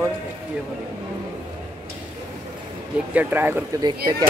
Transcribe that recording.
और ये वाली। देखते हैं, ट्राई करके देखते हैं क्या।